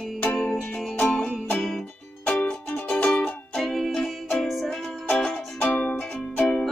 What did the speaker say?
Jesus.